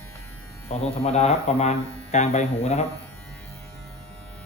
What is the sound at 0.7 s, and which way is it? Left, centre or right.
Speech, left.